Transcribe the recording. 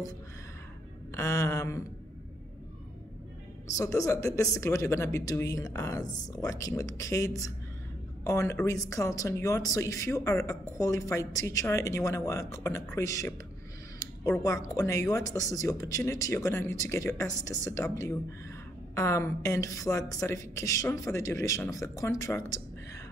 So those are basically what you're going to be doing as working with kids on Ritz-Carlton yacht. So if you are a qualified teacher and you want to work on a cruise ship or work on a yacht, this is your opportunity. You're going to need to get your STCW and flag certification for the duration of the contract.